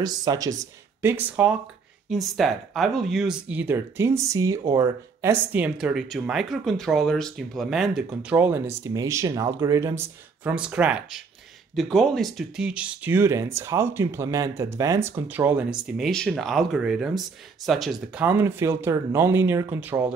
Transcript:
Such as Pixhawk. Instead, I will use either Teensy or STM32 microcontrollers to implement the control and estimation algorithms from scratch. The goal is to teach students how to implement advanced control and estimation algorithms such as the Kalman filter, nonlinear controller,